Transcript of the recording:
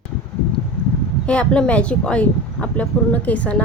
हे आपलं magic oil आपल्या पूर्ण केसांना.